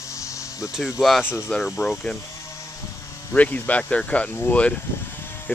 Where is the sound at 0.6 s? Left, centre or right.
Centre.